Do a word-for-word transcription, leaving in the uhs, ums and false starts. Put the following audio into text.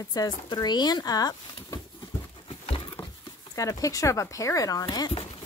It says three and up. It's got a picture of a parrot on it.